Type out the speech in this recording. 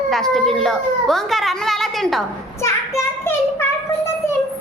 డస్ట్బిన్లో. ఓంకార్, అన్నం ఎలా తింటావు?